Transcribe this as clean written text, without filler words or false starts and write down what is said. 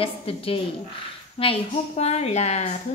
Yesterday. Ngày hôm qua là thứ.